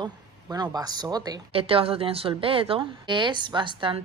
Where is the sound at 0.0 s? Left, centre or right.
Centre.